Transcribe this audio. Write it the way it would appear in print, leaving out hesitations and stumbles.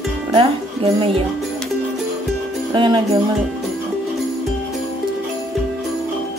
ഇവിടെ ഗം ചെയ്യാം. ഇവിടെ ഇങ്ങനെ ഗമ്മ്.